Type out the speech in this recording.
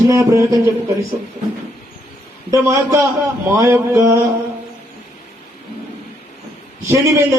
ప్రేమికని చెప్పు కనీసం. అంటే మా యొక్క శని.